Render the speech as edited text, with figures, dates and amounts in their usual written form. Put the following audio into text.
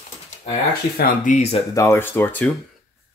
I actually found these at the dollar store too.